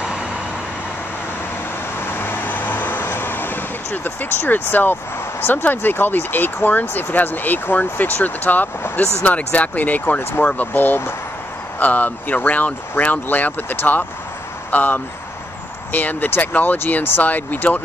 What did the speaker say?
The fixture itself, sometimes they call these acorns if it has an acorn fixture at the top. This is not exactly an acorn, it's more of a bulb, you know, round lamp at the top. And the technology inside, we don't